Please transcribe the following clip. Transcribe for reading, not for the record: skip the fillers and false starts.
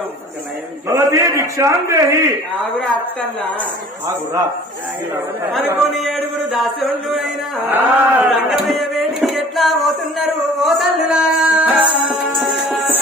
భవతి భిక్షాందేహి. ఆగురా అత్తన్నా. ఆగురా. అనుకోని ఏడుగురు దాసులు అయినా రంగమయ్య వేడికి ఎట్లా పోతున్నారు ఓ తల్లులా.